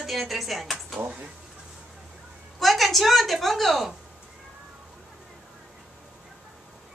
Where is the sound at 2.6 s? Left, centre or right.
Centre.